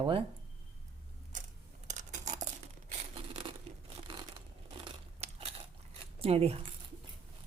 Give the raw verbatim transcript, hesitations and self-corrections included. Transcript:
ನೋಡಿ.